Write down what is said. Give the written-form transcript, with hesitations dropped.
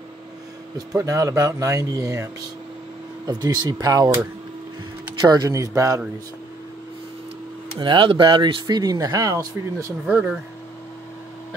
It's putting out about 90 amps of DC power charging these batteries. And out of the batteries feeding the house, feeding this inverter,